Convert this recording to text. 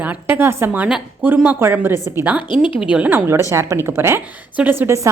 அட்டகாசமான குருமா குழம்பு ரெசிபி தான் இன்றைக்கி வீடியோவில் நான் உங்களோட ஷேர் பண்ணிக்க போகிறேன். சுட சுட.